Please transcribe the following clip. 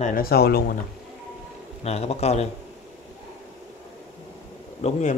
Này nó sôi luôn rồi nè. Nè các bác coi đi. Đúng như em.